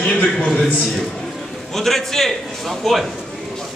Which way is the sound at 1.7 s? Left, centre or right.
Centre.